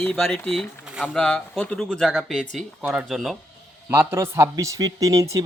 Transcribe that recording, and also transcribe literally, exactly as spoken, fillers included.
এই বাড়িটি আমরা কতটুকু জায়গা পেয়েছি করার জন্য? মাত্র ছাব্বিশ ফিট তিন ইঞ্চি।